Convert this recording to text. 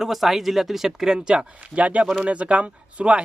सर्व 6 जिल्ह्यातील शेतकऱ्यांच्या याद्या बनवण्याचं काम सुरू आहे.